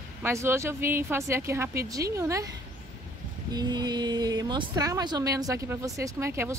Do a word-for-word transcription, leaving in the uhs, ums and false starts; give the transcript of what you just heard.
Mas hoje eu vim fazer aqui rapidinho, né? E mostrar mais ou menos aqui pra vocês como é que é. Vou